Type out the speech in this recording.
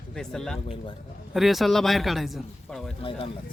रेसलला. रेसलला बाहेर काढायचं. पळवायचं. मैदानलाच.